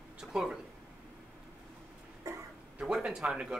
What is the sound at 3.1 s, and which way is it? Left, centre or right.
Speech, centre.